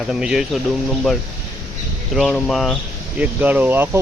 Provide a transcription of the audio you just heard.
તમે જોઈશો doom number 3માં એક ગાળો આખો.